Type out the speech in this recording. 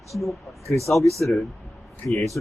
그 서비스를, 그 예술.